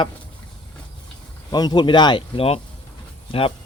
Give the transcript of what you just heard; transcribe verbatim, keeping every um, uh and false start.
เพราะมันพูดไม่ได้พี่น้อง นะครับ